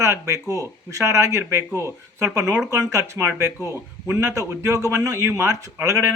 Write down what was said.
ಹುಷಾರಾಗಿರಬೇಕು, ಸ್ವಲ್ಪ ನೋಡ್ಕೊಂಡು ಖರ್ಚು ಮಾಡಬೇಕು. ಉನ್ನತ ಉದ್ಯೋಗವನ್ನು ಈ ಮಾರ್ಚ್ ಒಳಗಡೆ.